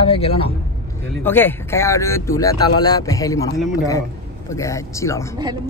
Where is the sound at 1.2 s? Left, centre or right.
Centre.